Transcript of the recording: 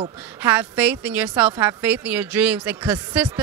Have faith in yourself, have faith in your dreams, and consistently.